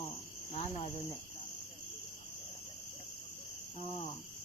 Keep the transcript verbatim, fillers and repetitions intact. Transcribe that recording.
ನಾನು ಅದನ್ನೇ. ಹ್ಞೂ.